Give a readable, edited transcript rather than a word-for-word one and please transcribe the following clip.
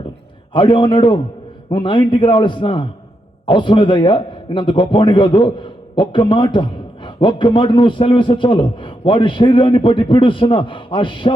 ఆడేమన్నాడు, నువ్వు నా ఇంటికి రావాల్సిన అవసరం లేదయ్యా, నేను అంత గొప్పవాడిని కాదు. ఒక్క మాట నువ్వు సెలవిస్తే చాలు, వాడి శరీరాన్ని బట్టి పీడిస్తున్న ఆ.